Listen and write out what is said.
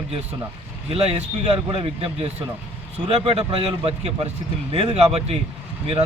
చేస్తున్నా, జిల్లా ఎస్పీ గారు కూడా విజ్ఞప్తి చేస్తున్నాం. సూర్యాపేట ప్రజలు బతికే పరిస్థితి లేదు కాబట్టి మీరు.